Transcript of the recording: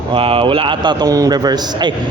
Wala ata tong reverse. Ay,